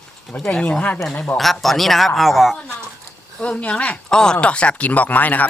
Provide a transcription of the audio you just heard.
บ่ใจ้ยิงห้าเดือนไหนบอก ครับ ต๋อนนี้นะครับ เฮาก็ เออ เนียงแน่ อ้อ ต่อแซ่บกิ๋นบอกไม้นะครับ